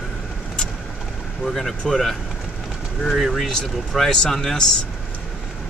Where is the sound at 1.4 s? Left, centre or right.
Centre.